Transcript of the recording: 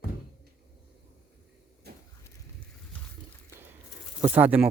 Посадимо.